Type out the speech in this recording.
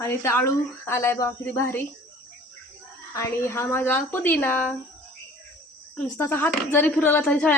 आणि इथं आळू आलाय बघा किती भारी. आणि हा माझा पुदिना. नुसता असा हात जरी फिरवला तरी सगळ्या.